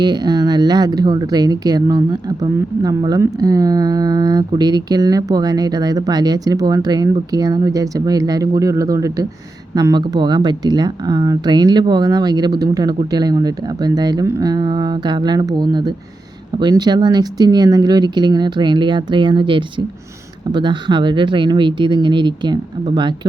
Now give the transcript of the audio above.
നല്ല ആഗ്രഹമുണ്ട് ട്രെയിനിൽ കയറണമെന്ന്. അപ്പം നമ്മളും കുടിയിരിക്കലിന് പോകാനായിട്ട്, അതായത് പാലുകാച്ചിന് പോകാൻ ട്രെയിൻ ബുക്ക് ചെയ്യാമെന്നാണ് വിചാരിച്ചപ്പോൾ എല്ലാവരും കൂടി ഉള്ളത് കൊണ്ടിട്ട് നമുക്ക് പോകാൻ പറ്റില്ല. ട്രെയിനിൽ പോകുന്ന ഭയങ്കര ബുദ്ധിമുട്ടാണ് കുട്ടികളെയും കൊണ്ടിട്ട്. അപ്പോൾ എന്തായാലും കാറിലാണ് പോകുന്നത്. അപ്പോൾ ഇൻഷാ അല്ലാ നെക്സ്റ്റ് ഇനി എന്നെങ്കിലും ഒരിക്കലും ഇങ്ങനെ ട്രെയിനിൽ യാത്ര ചെയ്യാമെന്ന് വിചാരിച്ച്. അപ്പോൾ ദാ അവരുടെ ട്രെയിൻ വെയിറ്റ് ചെയ്ത് ഇങ്ങനെ ഇരിക്കുകയാണ്. അപ്പോൾ ബാക്കി.